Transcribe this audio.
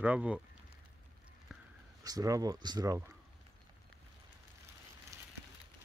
Zdravo, zdravo, zdravo.